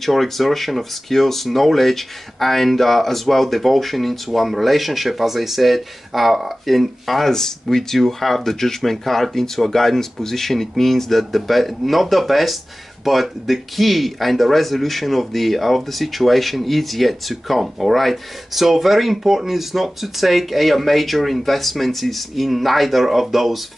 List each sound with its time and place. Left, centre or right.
0.0 s speech: centre
7.2 s speech: centre